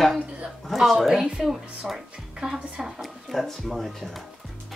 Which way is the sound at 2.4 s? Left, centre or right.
Right.